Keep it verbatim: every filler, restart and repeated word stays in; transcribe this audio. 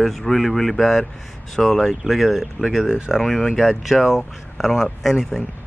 It's really, really bad. So like, look at it, look at this. I don't even got gel. I don't have anything.